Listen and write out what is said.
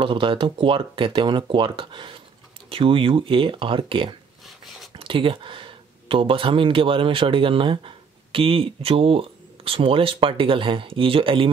सा बता देता हूँ, क्वार्क कहते हैं उन्हें, क्वार्क, QUARK, ठीक है। तो बस हमें इनके बारे में स्टडी करना है कि जो स्मॉलेस्ट पार्टिकल हैं, ये जो एलिमेंट।